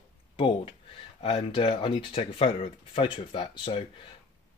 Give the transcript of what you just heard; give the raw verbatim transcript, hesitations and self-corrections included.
board, and uh, I need to take a photo of, photo of that. So.